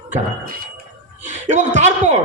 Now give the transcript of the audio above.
কেন? এবং তারপর।